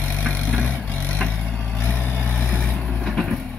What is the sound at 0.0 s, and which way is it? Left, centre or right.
Vehicle, left.